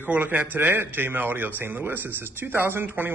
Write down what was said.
We're looking at today at JML Audio of St. Louis is this 2021